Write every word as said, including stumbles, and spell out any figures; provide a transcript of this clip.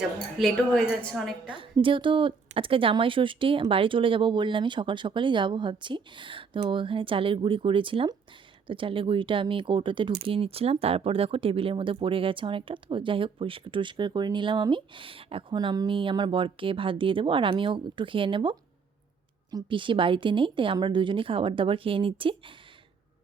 লেটও হয়ে যাচ্ছে অনেকটা। যেহেতু আজকে জামাই ষষ্ঠী, বাড়ি চলে যাব বললামই, সকাল সকালই যাবো ভাবছি। তো এখানে চালের গুঁড়ি করেছিলাম, তো চালের গুঁড়িটা আমি কৌটোতে ঢুকিয়ে নিচ্ছিলাম। তারপর দেখো টেবিলের মধ্যে পড়ে গেছে অনেকটা, তো যাই হোক পরিষ্কার টরিষ্কার করে নিলাম আমি। এখন আমি আমার বরকে ভাত দিয়ে দেবো, আর আমিও একটু খেয়ে নেব। পিসি বাড়িতে নেই, তাই আমরা দুজনেই খাবার দাবার খেয়ে নিচ্ছি।